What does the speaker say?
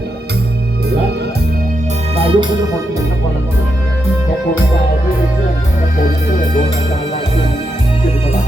และ นายกเทศมนตรีนครรังสิตขอบคุณชาวที่เชียนและโปรดิวเซอร์โดยอาจารย์ลายเซ็นสิริพลา